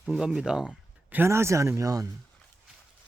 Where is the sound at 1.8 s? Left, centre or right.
Right.